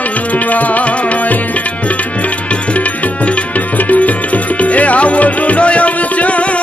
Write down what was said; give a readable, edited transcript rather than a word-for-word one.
એ આવો રૂડો અવસર.